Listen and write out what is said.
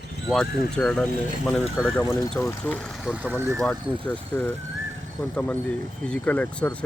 Walking చేయడాన్ని మనం ఇక్కడ గమనించవచ్చు. కొంతమంది వాకింగ్ చేస్తే కొంతమంది ఫిజికల్ ఎక్సర్సైజ్.